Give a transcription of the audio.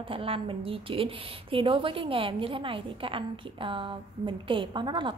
Thể lăn mình di chuyển. Thì đối với cái ngàm như thế này thì các anh mình kẹp nó rất là.